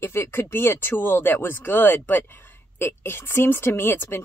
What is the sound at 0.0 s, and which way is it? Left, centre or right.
Speech, left.